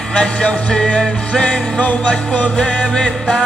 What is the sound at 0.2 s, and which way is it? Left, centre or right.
Music, left.